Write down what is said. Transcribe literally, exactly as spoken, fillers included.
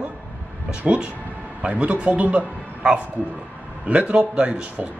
Dat is goed, maar je moet ook voldoende afkoelen. Let erop dat je dus voldoende